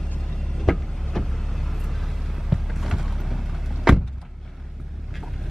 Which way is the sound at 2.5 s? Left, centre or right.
Centre.